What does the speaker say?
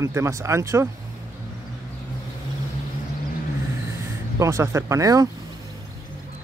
Más ancho. Vamos a hacer paneo.